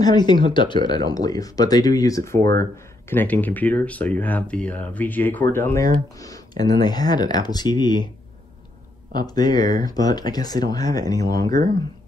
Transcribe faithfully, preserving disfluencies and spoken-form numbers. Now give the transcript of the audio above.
Have anything hooked up to it, I don't believe, but they do use it for connecting computers. So you have the uh, V G A cord down there, and then they had an Apple T V up there, but I guess they don't have it any longer.